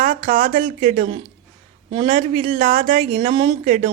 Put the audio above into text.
காதல் கெடும். உணர்வில்லாத இனமும் கெடும்.